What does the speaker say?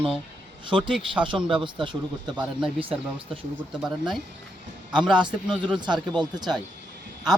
সঠিক শাসন ব্যবস্থা শুরু করতে পারেন নাই, বিচার ব্যবস্থা শুরু করতে পারেন নাই। আমরা আসিফ নজরুল স্যারকে বলতে চাই,